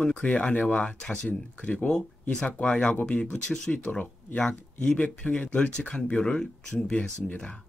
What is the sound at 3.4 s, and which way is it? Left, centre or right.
Speech, centre.